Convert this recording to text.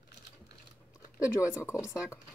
The joys of a cul-de-sac.